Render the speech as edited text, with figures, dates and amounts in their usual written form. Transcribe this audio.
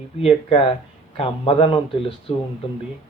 తీపి యొక్క కమ్మదనం తెలుస్తూ ఉంటుంది.